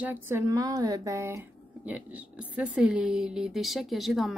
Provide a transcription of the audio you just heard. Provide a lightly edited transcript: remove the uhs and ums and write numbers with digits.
Actuellement, ça c'est les déchets que j'ai dans